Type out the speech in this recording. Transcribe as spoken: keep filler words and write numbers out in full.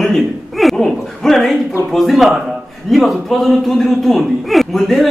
Nyine urumva buriya nayo ngiporopoza Imana, nyibaza utubazo n'utundi n'utundi ngo ndebe.